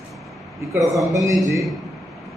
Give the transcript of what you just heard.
ఇక్కడ సంబంధించి.